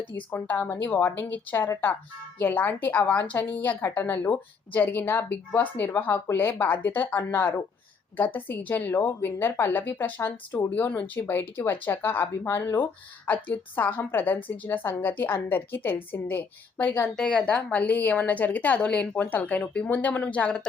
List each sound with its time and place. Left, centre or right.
0.3 s a woman's voice: left